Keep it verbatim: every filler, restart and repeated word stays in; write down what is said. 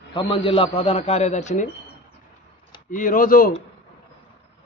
ఖమ్మం జిల్లా ప్రధాన కార్యదర్శిని. ఈరోజు.